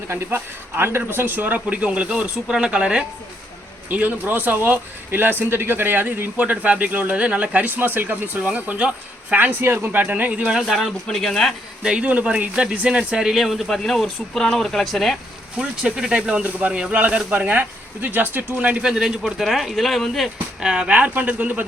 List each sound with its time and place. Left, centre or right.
0.1 s speech: right; by 11.5 s centre
11.8 s speech: centre
15.5 s speech: centre